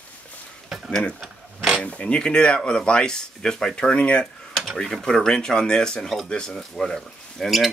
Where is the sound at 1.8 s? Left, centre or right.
Left.